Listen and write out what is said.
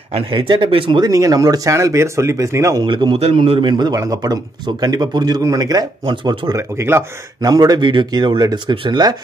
And ஹெச்ஆர்ட்ட பேசும்போது நீங்கள் நம்மளோட சேனல் பேர் சொல்லி பேசுனீங்கன்னா உங்களுக்கு முதல் முன்னுரிமை என்பது வழங்கப்படும். ஸோ கண்டிப்பாக புரிஞ்சிருக்கும்னு நினைக்கிறேன். ஒன்ஸ் மோர் சொல்கிறேன், ஓகேங்களா? நம்மளோட வீடியோ கீழே உள்ள டிஸ்கிரிப்ஷனில்.